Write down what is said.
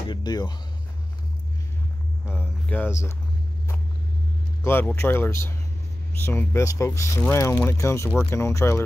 Good deal. Guys at Glidewell Trailers, some of the best folks around when it comes to working on trailers.